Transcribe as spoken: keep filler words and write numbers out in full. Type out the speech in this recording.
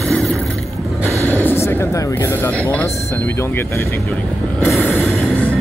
It's the second time we get that bonus and we don't get anything during uh, the games.